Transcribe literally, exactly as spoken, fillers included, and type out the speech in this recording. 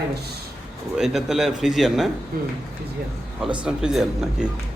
এটা তাহলে ফ্রিজিয়ান না? হুম, ফ্রিজিয়ান। হলস্টাইন ফ্রিজিয়ান নাকি?